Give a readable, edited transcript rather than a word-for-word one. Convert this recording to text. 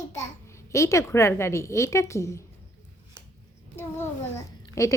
এইটা ঘোড়ার গাড়ি। এইটা কি? এইটা।